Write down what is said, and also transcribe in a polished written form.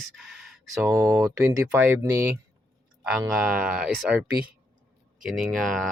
So 25 ni ang SRP kining.